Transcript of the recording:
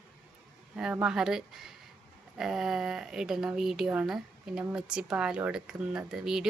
മഹർ ഇടുന്ന വീഡിയോ ആണ്. പിന്നെ ഉമ്മച്ചി പാൽ കൊടുക്കുന്നത് വീഡിയോ.